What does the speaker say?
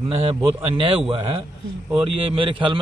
है, बहुत अन्याय हुआ है और ये मेरे ख्याल में।